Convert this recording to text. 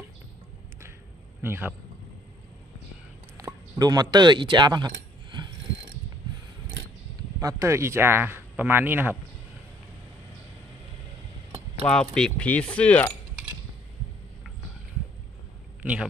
นี่ครับ ดูมอเตอร์ EGR บ้างครับ มอเตอร์ EGR ประมาณนี้นะครับ วาล์วปีกผีเสื้อ นี่ครับ